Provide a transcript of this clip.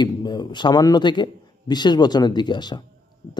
সামান্য থেকে বিশেষ বচনের দিকে আসা।